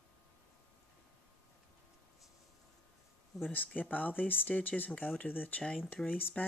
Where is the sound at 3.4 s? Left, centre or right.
Left.